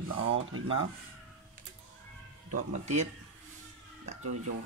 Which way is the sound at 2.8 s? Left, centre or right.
Centre.